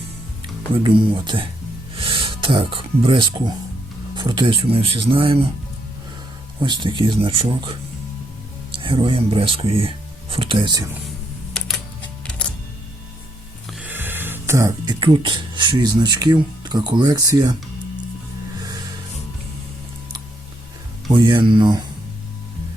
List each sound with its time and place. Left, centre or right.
0.8 s speech: centre
6.6 s speech: centre
8.8 s speech: right
12.2 s music: centre
13.7 s music: centre
15.0 s speech: centre
21.1 s speech: centre